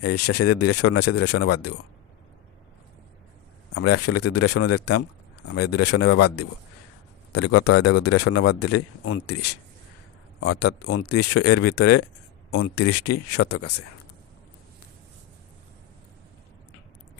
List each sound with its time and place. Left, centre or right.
0.0 s a man's voice: left
3.8 s a man's voice: left